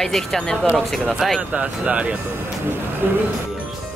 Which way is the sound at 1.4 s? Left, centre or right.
Right.